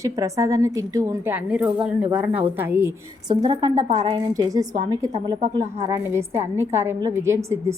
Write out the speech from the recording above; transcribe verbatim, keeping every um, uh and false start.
ప్రసాదాన్ని తింటూ ఉంటే అన్ని రోగాలు నివారణ అవుతాయి. సుందరకాండ పారాయణం చేసి స్వామికి తమలపాకుల హారాన్ని వేస్తే అన్ని కార్యంలో విజయం సిద్ధిస్తుంది.